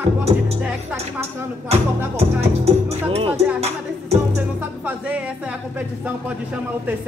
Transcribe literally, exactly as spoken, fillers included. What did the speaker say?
Acorde, D X tá aqui marcando com as cordas vocais. Não sabe fazer a rima, decisão, cê não sabe fazer, essa é a competição. Pode chamar o T C.